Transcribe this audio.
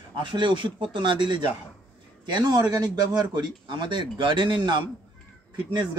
আসলে ওষুধপত্র না দিলে যা হয়। কেন অর্গানিক ব্যবহার করি? আমাদের গার্ডেনের নাম ফিটনেস।